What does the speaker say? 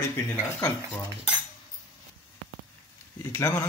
పిండిలాగా కలుపుకోవాలి. ఇట్లా మనం.